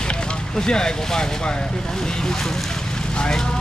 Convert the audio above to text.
我现在来500，500，来。